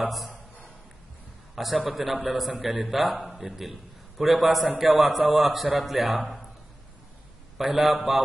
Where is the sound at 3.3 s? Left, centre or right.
Right.